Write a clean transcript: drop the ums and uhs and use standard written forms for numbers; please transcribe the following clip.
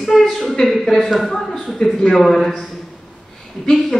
Ούτε μικρές οθόνες, ούτε τηλεόραση. Υπήρχε